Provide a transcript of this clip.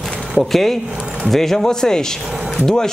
Ok? Vejam vocês, duas